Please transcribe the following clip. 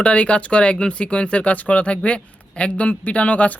Embroidery কাজ করা, একদম সিকোয়েন্সের কাজ করা থাকবে, একদম পিটানো কাজ।